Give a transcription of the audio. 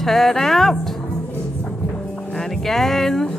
Turn out. And again.